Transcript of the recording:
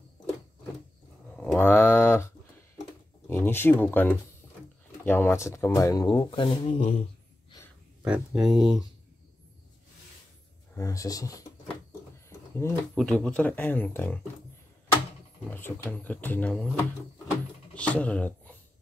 Wah, ini sih bukan yang macet kemarin, bukan ini. Petnya ini. Masa sih? Ini diputar enteng. Masukkan ke dinamonya, seret.